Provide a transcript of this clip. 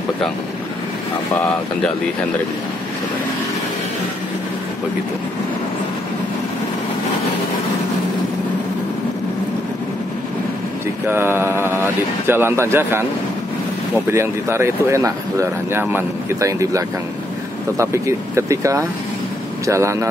Pegang kendali handremnya, saudara. Begitu. Jika di jalan tanjakan, mobil yang ditarik itu enak, saudara, nyaman kita yang di belakang. Tetapi ketika jalanan